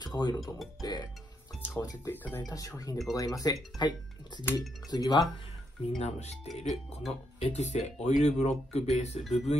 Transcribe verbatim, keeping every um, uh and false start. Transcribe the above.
ちゃ可愛いのと思って使わせていただいた商品でございます。はい、次、次はみんなも知っているこのエティセオイルブロックベース部分。